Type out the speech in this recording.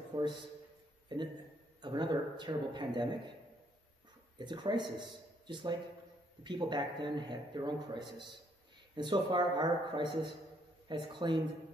Of course, of another terrible pandemic. It's a crisis, just like the people back then had their own crisis. And so far, our crisis has claimed